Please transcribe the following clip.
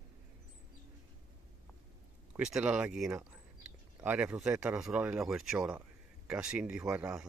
Questa è la laghina, area protetta naturale della Querciola, Casini di Quarrata.